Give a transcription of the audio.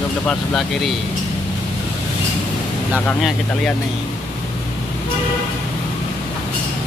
Untuk depan sebelah kiri. Belakangnya kita lihat nih.